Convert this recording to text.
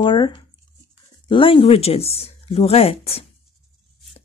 Languages، لغات.